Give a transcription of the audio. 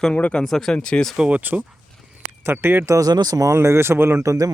కూడా కన్స్ట్రక్షన్ చేసుకోవచ్చు. 38,000 small negotiable ఉంటుంది.